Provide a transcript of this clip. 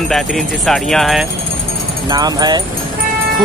बेहतरीन सी साड़ियाँ हैं, नाम है।